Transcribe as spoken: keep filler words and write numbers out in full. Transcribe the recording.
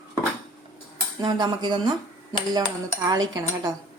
എന്നിട്ട് നമുക്കിതൊന്ന് നല്ലോണം ഒന്ന് താളിക്കണം കേട്ടോ.